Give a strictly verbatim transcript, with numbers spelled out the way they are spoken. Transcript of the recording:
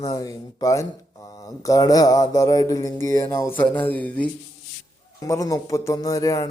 Pan card ആധാറായിട്ട് link ചെയ്യാൻ അവസാന തീയതി ഡിസംബർ മുപ്പത്തൊന്ന് വരെയാണ്.